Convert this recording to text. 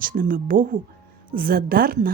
Богу за дар.